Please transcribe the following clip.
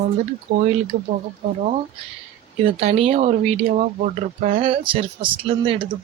வந்துட்டு கோயிலுக்கு போக போகிறோம். இதை தனியாக ஒரு வீடியோவாக போட்டிருப்பேன். சரி, ஃபஸ்ட்லேருந்து எடுத்து.